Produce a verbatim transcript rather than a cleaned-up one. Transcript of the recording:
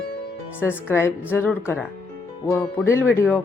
Subscribe जरूर करा व पुढील व्हिडिओ.